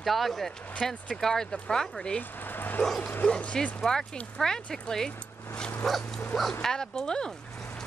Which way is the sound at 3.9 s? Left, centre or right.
Centre.